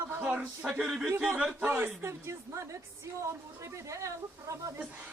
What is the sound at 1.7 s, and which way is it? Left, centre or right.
Speech, right.